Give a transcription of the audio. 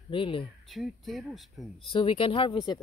Really? 2 tablespoons. So we can harvest it.